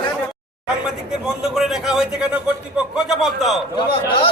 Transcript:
সাংবাদিকদের বন্ধ করে রাখা হয়েছে কেন? কর্তৃপক্ষ জবাব দাও।